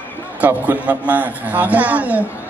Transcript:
ขอบคุณมากๆครับ ถามไลอ้อนเลย